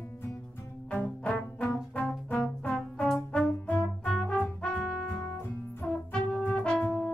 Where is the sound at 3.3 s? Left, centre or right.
Centre.